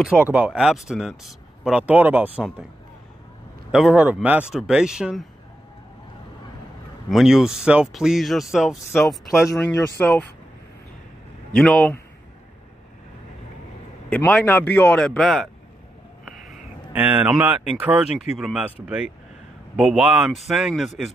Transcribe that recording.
Talk about abstinence, but I thought about something. Ever heard of masturbation? When you self-please yourself, self-pleasuring yourself, you know, it might not be all that bad. And I'm not encouraging people to masturbate, but why I'm saying this is